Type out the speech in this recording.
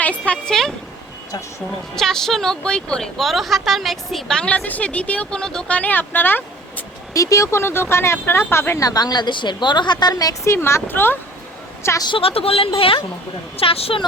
Price থাকছে 490 করে। বড় হাতার ম্যাক্সি বাংলাদেশে দ্বিতীয় কোনো দোকানে আপনারা পাবেন না। বাংলাদেশের বড় হাতার ম্যাক্সি মাত্র 400 কত বললেন ভাইয়া? 400।